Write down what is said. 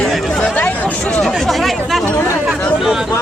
Дай борщу, що грає.